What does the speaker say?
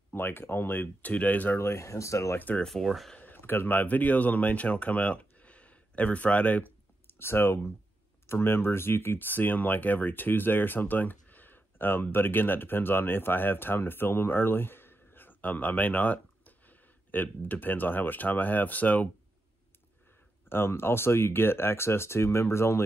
like only 2 days early instead of like 3 or 4, because my videos on the main channel come out every Friday. So for members, you could see them like every Tuesday or something. But again, that depends on if I have time to film them early. I may not. It depends on how much time I have. So also you get access to members only.